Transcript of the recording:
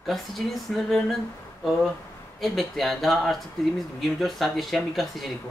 Gazeteciliğin sınırlarının elbette yani daha artık dediğimiz gibi 24 saat yaşayan bir gazetecilik var.